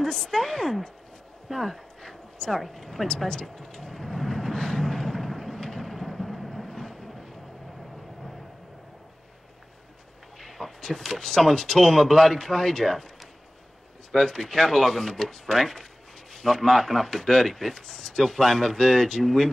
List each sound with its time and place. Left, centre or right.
0.0 s speech: centre
1.5 s a sound: centre
2.3 s a woman's voice: centre
2.6 s speech: centre
3.1 s speech: centre
3.4 s vehicle: centre
5.8 s a sound: centre
10.6 s artillery fire: centre
11.1 s speech: centre
14.1 s speech: centre